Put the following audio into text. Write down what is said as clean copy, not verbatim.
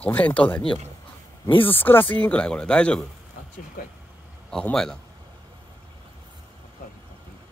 コメント何よ、もう。水少なすぎんくないこれ。大丈夫？あっち深い。あ、ほんまやな。